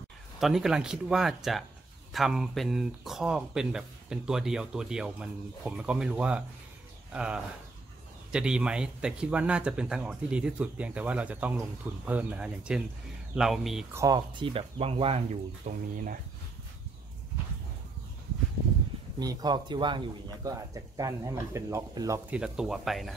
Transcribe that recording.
ตอนนี้กำลังคิดว่าจะทำเป็นคอกเป็นแบบเป็นตัวเดียวตัวเดียวมันผมก็ไม่รู้ว่า จะดีไหมแต่คิดว่าน่าจะเป็นทางออกที่ดีที่สุดเพียงแต่ว่าเราจะต้องลงทุนเพิ่มนะฮะอย่างเช่นเรามีคอกที่แบบว่างๆอยู่ตรงนี้นะ มีคอกที่ว่างอยู่อย่างเงี้ยก็อาจจะกั้นให้มันเป็นล็อกเป็นล็อกทีละตัวไปนะ